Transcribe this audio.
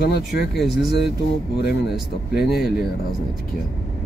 На човека, излизането му по време на изстъпление или разни такива.